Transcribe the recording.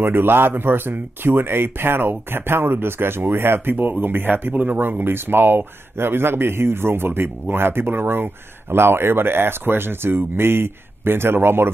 We're going to do live in-person Q&A panel discussion where we have people. We're going to have people in the room. It's going to be small. It's not going to be a huge room full of people. We're going to have people in the room, allowing everybody to ask questions to me, Ben Taylor, Raw.